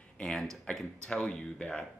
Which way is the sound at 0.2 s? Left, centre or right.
Centre.